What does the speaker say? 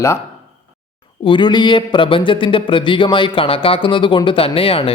ഉരുളിയെ പ്രപഞ്ചത്തിന്റെ പ്രതീകമായി കണക്കാക്കുന്നത് കൊണ്ട് തന്നെയാണ്.